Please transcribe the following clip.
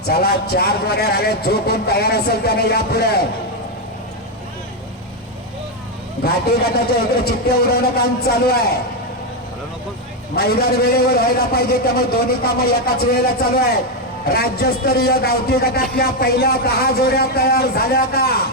चला, चार जोड्या राहिल्या. जो कोण तयार असेल त्याने या पुढे. घाटी गटाच्या इकडे चिठ्ठ्या उडवणं काम चालू आहे. मैदान वेळेवर व्हायला पाहिजे, त्यामुळे दोन्ही कामं एकाच वेळेला चालू आहेत. राज्यस्तरीय गावठी गटातल्या पहिल्या 10 जोड्या तयार झाल्या का?